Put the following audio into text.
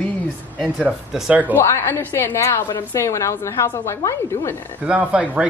Leaves into the circle. Well, I understand now, but I'm saying when I was in the house, I was like, why are you doing that? Because I don't feel like